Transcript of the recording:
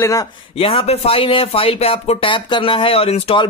लेना। यहाँ पे फाइल है, फाइल पे आपको टैप करना है और इंस्टॉल।